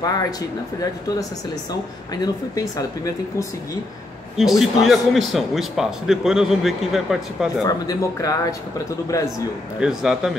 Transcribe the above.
Parte. Na verdade, toda essa seleção ainda não foi pensada. Primeiro tem que conseguir instituir a comissão, o espaço. E depois nós vamos ver quem vai participar dela. De forma democrática para todo o Brasil. Né? Exatamente.